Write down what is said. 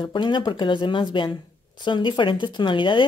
Poniendo porque los demás vean. Son diferentes tonalidades.